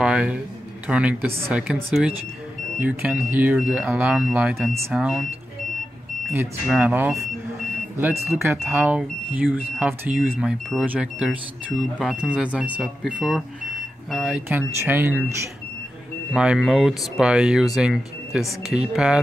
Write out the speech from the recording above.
By turning the second switch, you can hear the alarm light and sound. It went off. Let's look at how to use my projector's two buttons. As I said before, I can change my modes by using this keypad.